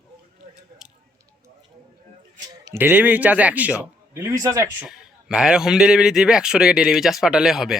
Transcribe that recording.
Delivery charge 100। Delivery charge 100। ভাইয়েরা home delivery দিবে, 100 টাকা ডেলিভারি চার্জ পাঠালে হবে।